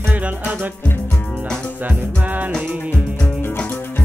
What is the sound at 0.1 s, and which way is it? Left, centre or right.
Music, right.